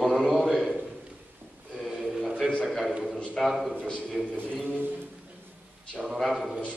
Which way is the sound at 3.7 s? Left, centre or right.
Left.